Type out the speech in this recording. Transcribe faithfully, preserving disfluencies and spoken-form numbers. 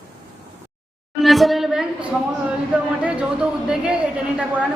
National bank সমন্বিত মাঠে যৌথ উদ্যোগে এই ট্রেনিংটা করানো।